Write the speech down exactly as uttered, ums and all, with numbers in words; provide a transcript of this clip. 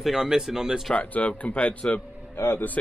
Thing I'm missing on this tractor compared to uh, the